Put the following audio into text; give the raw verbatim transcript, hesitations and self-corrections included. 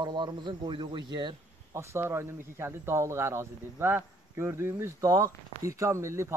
Arılarımızın qoyduğu yer Astara rayonunun Miki kəndi dağlıq ərazidir və gördüyümüz dağ Hirkan Milli Parkı.